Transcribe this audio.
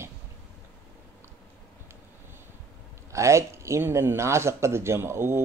आयत इन नास क़द जमऊ।